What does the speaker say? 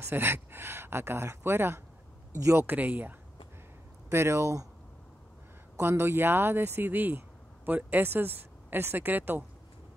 Hacer acá afuera, yo creía. Pero cuando ya decidí, por eso es el secreto.